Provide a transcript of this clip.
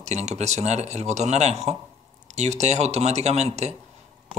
Tienen que presionar el botón naranjo y ustedes automáticamente.